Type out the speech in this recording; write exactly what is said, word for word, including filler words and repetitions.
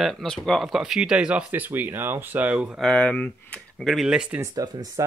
Uh, that's what I've got. I've got a few days off this week now, so um, I'm gonna be listing stuff and selling.